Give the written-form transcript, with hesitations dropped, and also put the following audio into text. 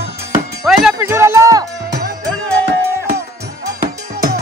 ओए ना पिछू लो।